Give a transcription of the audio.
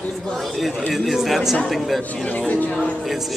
Is that something that, you know, is